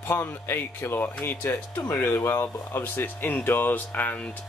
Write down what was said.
Pond 8 kilowatt heater. It's done me really well, but obviously it's indoors and